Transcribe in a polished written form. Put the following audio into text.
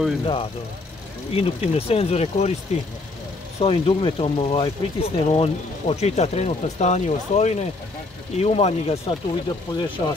Da, dobro. Induktivne senzore koristi. S ovim dugmetom pritisnemo, on očita trenutno stanje osovine i umanji ga sad tu podešava.